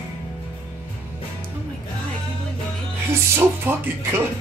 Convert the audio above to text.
Oh my god, I can't believe we made that. It's so fucking good.